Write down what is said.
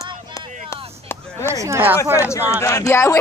Unless you want to Yeah. record a vlog. Yeah.